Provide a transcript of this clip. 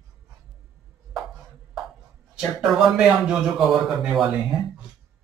Chapter 1 में हम जो जो कवर करने वाले हैं।